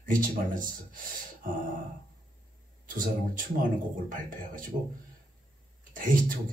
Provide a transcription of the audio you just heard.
리치 발렌스 두 사람을 추모하는 곡을 발표해가지고 대히트곡.